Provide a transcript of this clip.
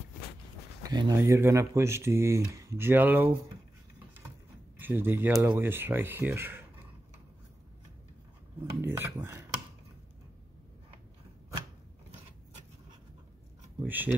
Okay, now you're gonna push the yellow, which is the yellow is right here on this one. Push it.